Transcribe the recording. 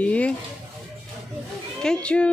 Keju.